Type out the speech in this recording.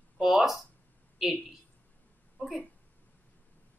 Cos at. Okay.